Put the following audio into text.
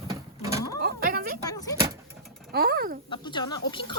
어? 빨간색? 빨간색? 어. 나쁘지 않아. 어, 핑크.